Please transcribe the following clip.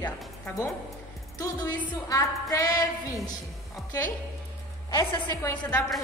Tá bom? Tudo isso até 20, ok? Essa sequência dá pra